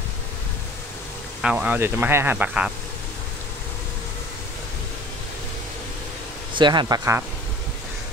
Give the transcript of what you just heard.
เอาเดี๋ยวจะมาให้อาหารปลาครับ ซื้ออาหารปลาครับ